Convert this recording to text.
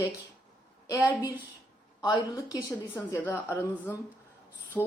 Eğer bir ayrılık yaşadıysanız ya da aranızın